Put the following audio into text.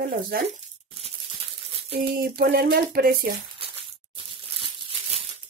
Los dan. Y ponerme al precio.